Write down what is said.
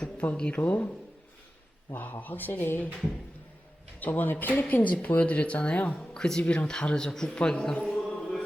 붙박이로. 와, 확실히 저번에 필리핀 집 보여드렸잖아요. 그 집이랑 다르죠, 붙박이가.